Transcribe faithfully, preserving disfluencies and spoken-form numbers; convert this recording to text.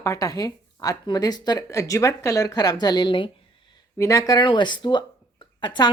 कपाट आहे. आतमध्येच तर अजिबात कलर खराब झालेला नाही. विनाकारण वस्तू चांग.